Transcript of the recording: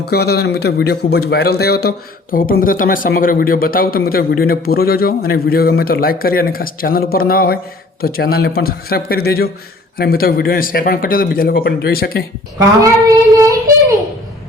મૂક્યો હતો અને મિત્રો, વિડીયો ખૂબ જ વાયરલ થયો હતો. તો હું પણ મિત્રો તમને સમગ્ર વિડીયો બતાવું, તો મિત્રો, વિડીયોને પૂરો જોજો અને વિડીયો ગમે તો લાઇક કરી અને ખાસ ચેનલ ઉપર નવા હોય તો ચેનલને પણ સબસ્ક્રાઈબ કરી દેજો અને મિત્રો, વિડીયોને શેર પણ કરજો તો બીજા લોકો પણ જોઈ શકે. कहाँ?